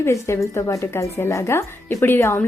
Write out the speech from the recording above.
వెజిటేబుల్స్తో పాటు కలిసేలాగా. ఇప్పుడు ఇది ఆమ్లెట్.